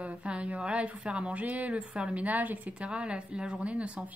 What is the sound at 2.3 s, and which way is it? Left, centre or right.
A woman's voice, right.